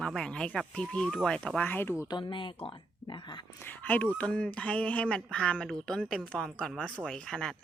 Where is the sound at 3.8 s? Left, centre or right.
Left.